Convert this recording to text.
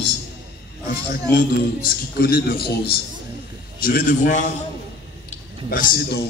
Un fragment de ce qu'il connaît de Rose. Je vais devoir passer dans